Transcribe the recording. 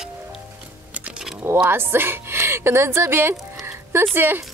哇塞，可能这边那些。